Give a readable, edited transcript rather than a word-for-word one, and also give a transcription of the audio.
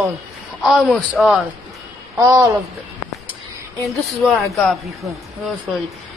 Almost all of them. And this is what I got, people. I'll show you.